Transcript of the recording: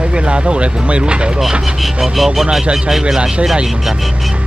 ช้เวลาเท่าไหร่ผมไม่รู้แต่ว่า ต่อก็น่าจะใช้เวลาใช้ได้อยู่เหมือนกัน